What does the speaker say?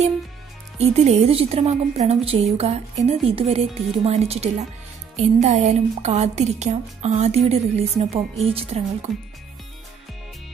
ഇതിലേതു ചിത്രമാകും പ്രണവ് ചെയ്യുക എന്നത് ഇതുവരെ തീരുമാനിച്ചിട്ടില്ല. എന്തായാലും കാത്തിരിക്കാം ആദിയുടെ റിലീസിനൊപ്പം ഈ ചിത്രങ്ങൾക്കും.